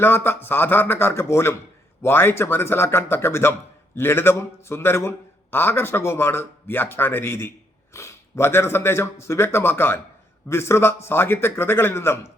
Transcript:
സാധാരണക്കാർക്ക് പോലും വായിച്ച് മനസ്സിലാക്കാൻ തക്ക വിധം ലളിതവും സുന്ദരവും ആകർഷകവുമാണ് വ്യാഖ്യാന രീതി. വചന സന്ദേശം സുവ്യക്തമാക്കാൻ വിസ്തൃത സാഹിത്യ കൃതികളിൽ നിന്നും